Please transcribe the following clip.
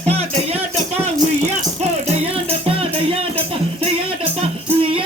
Dia டப்பா உய்யா ஓ dia டப்பா dia டப்பா டையா டப்பா உய்யா.